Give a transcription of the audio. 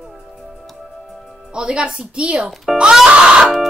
Oh, they gotta see Dio. Ah!